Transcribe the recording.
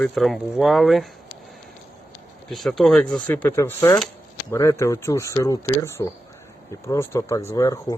Притрамбували. Після того, як засипете все, берете оцю ж сиру тирсу і просто так зверху.